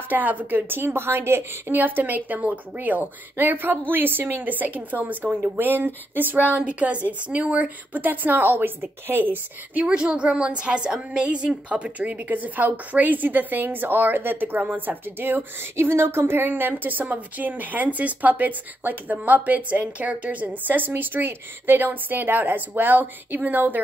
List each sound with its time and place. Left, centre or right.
0.1 s a woman's voice: right
1.8 s a woman's voice: right
6.5 s a woman's voice: right
9.8 s a woman's voice: right